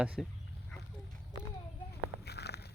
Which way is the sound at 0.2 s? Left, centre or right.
Centre.